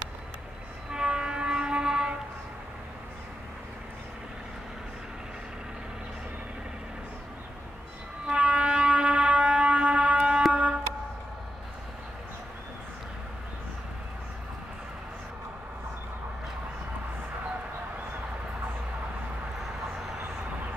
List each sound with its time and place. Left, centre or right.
0.9 s music: centre
8.3 s music: centre
10.5 s a sound: centre